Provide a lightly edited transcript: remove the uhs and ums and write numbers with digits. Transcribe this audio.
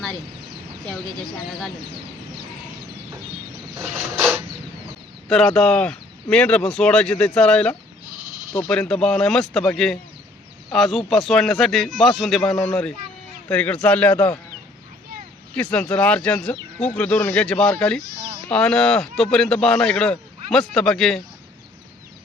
आहे शेवग्याच्या शेंगा घालून. तर आता मेंढरं पण सोडायची ते चरायला, तोपर्यंत बाण आहे मस्त बाकी. आज उपवास सोडण्यासाठी बासुंदी बनवणार आहे. तर इकडे चालले आता किसनचं आणि आरच्यांचं कुकरं धरून घ्यायचे बारकाली आणि तोपर्यंत बाणा इकडं मस्त बाकी.